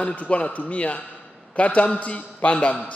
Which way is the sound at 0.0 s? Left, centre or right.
Left.